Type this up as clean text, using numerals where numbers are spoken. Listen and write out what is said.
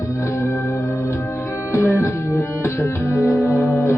แม้เพียงชะตา